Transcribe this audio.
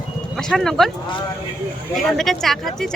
আসাননগর। এখান থেকে চা খাচ্ছি।